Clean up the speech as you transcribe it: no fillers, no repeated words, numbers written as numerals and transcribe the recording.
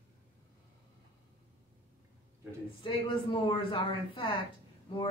Stateless Moors are in fact more